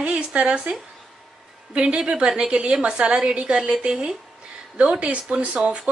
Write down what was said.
है इस तरह से। भिंडी पे भरने के लिए मसाला रेडी कर लेते हैं। 2 टीस्पून सौंफ को।